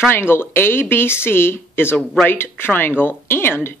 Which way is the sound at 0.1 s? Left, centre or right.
Left.